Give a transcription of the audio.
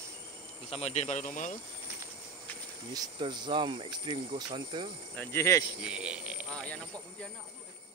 Bersama Din Paranormal. Mr. Zam Extreme Ghost Hunter. Dan JH. Yeah. Ah, yang nampak pontianak tu.